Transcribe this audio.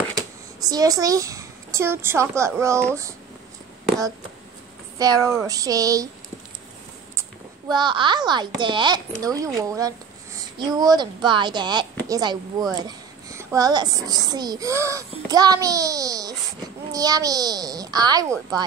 Seriously? Two chocolate rolls. A Ferrero Rocher. Well, I like that. No, you wouldn't. You wouldn't buy that. Yes, I would. Well, let's see. Gummies! Yummy! I would buy.